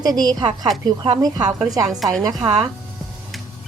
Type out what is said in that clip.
จะดีค่ะ ขัดผิวคล้ำให้ขาวกระจ่างใสนะคะ